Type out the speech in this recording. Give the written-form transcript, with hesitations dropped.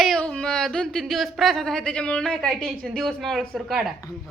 2-3 दिवस प्रसाद आहे, त्याच्यामुळे नाही काय टेन्शन, दिवस मावळसर काढा.